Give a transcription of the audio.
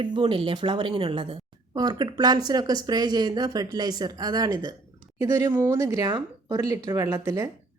ബൂണില്ലേ ഫ്ലവറിങ്ങിനുള്ളത്, orchid പ്ലാന്റ്സിനൊക്കെ spray ചെയ്യുന്ന fertiliser, അതാണിത്. ഇതൊരു 3 gram 1 litre വെള്ളത്തിൽ.